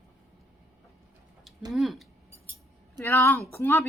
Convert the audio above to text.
얘랑 궁합이.